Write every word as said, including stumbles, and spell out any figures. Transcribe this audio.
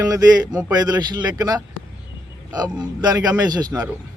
ముప్పై ఐదు లక్షల లెక్కన ఆ, దానికి అమ్మేసేసినారు.